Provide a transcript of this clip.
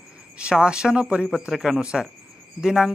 शासन परिपत्रकानुसार दिनांक.